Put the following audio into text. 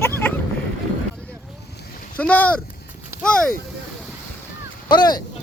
সুন্দর। ওই। আরে।